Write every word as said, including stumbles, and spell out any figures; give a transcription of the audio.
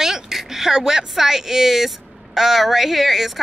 Link. Her website is uh, right here. Is